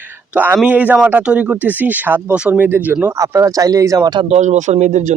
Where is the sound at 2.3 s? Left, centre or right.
Right.